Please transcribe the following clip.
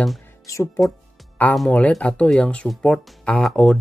Yang support AMOLED atau yang support AOD.